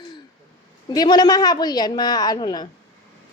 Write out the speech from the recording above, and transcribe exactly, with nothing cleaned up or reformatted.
Hindi mo na mahabol yan, ma ano na.